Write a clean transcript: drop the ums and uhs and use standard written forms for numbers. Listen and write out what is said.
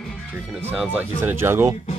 Do you reckon it sounds like he's in a jungle?